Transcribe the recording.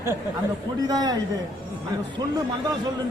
அந்த கொடிதான் இது. அந்த சொல்லு மந்திரம் சொல்லு.